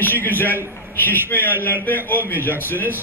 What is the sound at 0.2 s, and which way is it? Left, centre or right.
A man's voice, left.